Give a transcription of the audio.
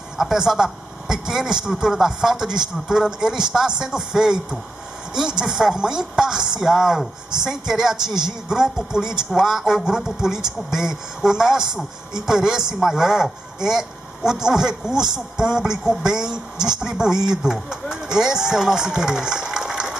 Apesar da pequena estrutura, da falta de estrutura, ele está sendo feito e de forma imparcial, sem querer atingir grupo político A ou grupo político B. O nosso interesse maior é o recurso público bem distribuído. Esse é o nosso interesse.